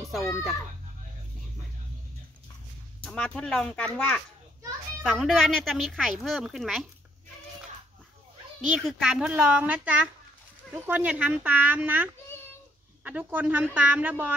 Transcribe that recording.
โทรมจ้ะ เอามาทดลองกันว่า2 เดือนเนี่ยจะมีไข่เพิ่มขึ้นไหม นี่คือการทดลองนะจ๊ะ ทุกคนอย่าทำตามนะ ถ้าทุกคนทำตามแล้วบอ